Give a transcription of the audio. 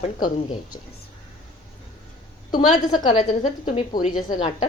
आपण करून घ्यायचे. तुम्हाला जसं करायचं नसेल तर तुम्ही पुरी जसं लाटता.